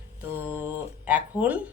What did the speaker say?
তো এখন।